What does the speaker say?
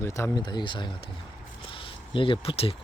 답니다. 여기 사양 같은 경우. 여기에 붙어 있고.